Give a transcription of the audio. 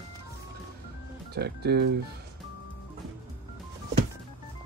Detective.